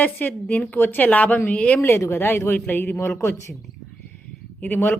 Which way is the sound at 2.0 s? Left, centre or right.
Left.